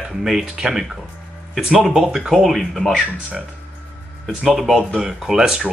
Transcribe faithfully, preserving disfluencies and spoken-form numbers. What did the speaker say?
Lab-made chemical. It's not about the choline, the mushroom said. It's not about the cholesterol.